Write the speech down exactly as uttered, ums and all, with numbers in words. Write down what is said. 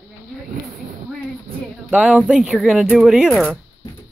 I don't think you're gonna do it either.